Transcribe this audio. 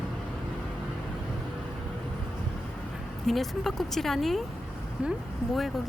니네 숨바꼭질하니? 응? 뭐해 거기?